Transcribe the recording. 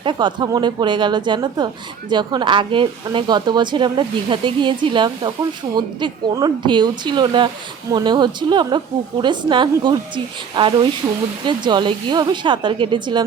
একটা কথা মনে পড়ে গেল জানো তো, যখন আগে মানে গত বছর আমরা দীঘাতে গিয়েছিলাম, তখন সমুদ্রে কোনো ঢেউ ছিল না, মনে হচ্ছিলো আমরা পুকুরে স্নান করছি। আর ওই সমুদ্রের জলে গিয়েও আমি সাঁতার কেটেছিলাম।